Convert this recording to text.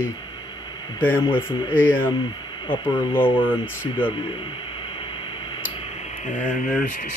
Bandwidth and AM, upper, lower, and CW. And there's